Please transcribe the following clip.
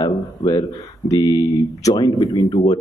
Where the joint between two